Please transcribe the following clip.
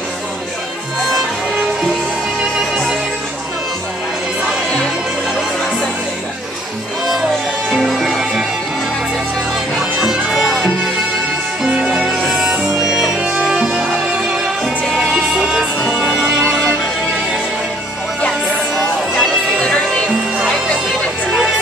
Yes, that is literally, I related to that.